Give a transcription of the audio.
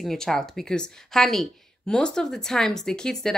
Your child, because honey, most of the times the kids that